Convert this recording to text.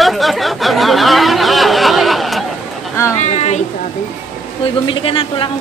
Oh. Uy, bumili ka na. Wala akong.